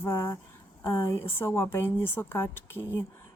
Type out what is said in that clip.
Są łabędzie, są kaczki.